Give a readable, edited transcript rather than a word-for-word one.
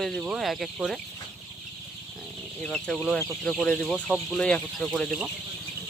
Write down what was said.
দিব এক এক করে। এই বাচ্চাগুলো একত্র করে দিব, সবগুলোই একত্র করে দেব।